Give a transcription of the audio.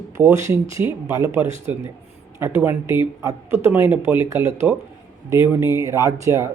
పోషించి బలపరుస్తుంది. అటువంటి అద్భుతమైన పోలికలతో దేవుని రాజ్య.